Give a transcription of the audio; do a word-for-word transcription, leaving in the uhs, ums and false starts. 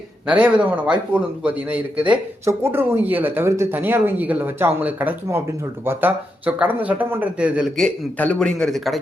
நிறைய விதமான வாய்ப்புகள் வந்து பார்த்தீங்கன்னா இருக்குது. ஸோ கூட்டுறவு வங்கிகளை தவிர்த்து தனியார் வங்கிகளில் வச்சு அவங்களுக்கு கிடைக்குமா அப்படின்னு சொல்லிட்டு பார்த்தா, ஸோ கடந்த சட்டமன்ற தேர்தலுக்கு இந்த தள்ளுபடிங்கிறது கிடை.